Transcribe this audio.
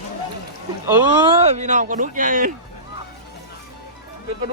เออพี่น้องปลาดุกใหญ่ เป็นปลาดุ